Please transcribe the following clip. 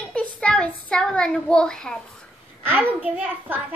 This star is Soul and Warheads. I will give it a 5.